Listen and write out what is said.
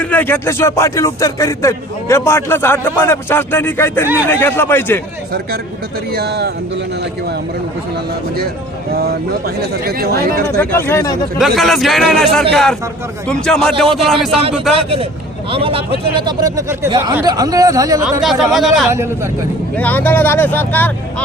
निर्णय घेतल्याशिवाय पाटील उपचार करीत नाहीत. हे पाटलाच हट्टपाण्या शासनाने काहीतरी निर्णय घेतला पाहिजे. सरकार कुठंतरी या आंदोलनाला किंवा आमरण उपोषणाला म्हणजे न पाहिल्यासारखं किंवा हे करताय का असं काही सांगू शकता? दखलच घेणार नाही सरकार. तुमच्या माध्यमातून आम्ही सांगतो तर. आम्हाला फसवण्याचा प्रयत्न करते सरकार. आंधळा झालेलं. आमच्या समाजाला आंधळा झालं सरकार.